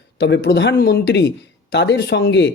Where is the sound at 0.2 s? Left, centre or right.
Left.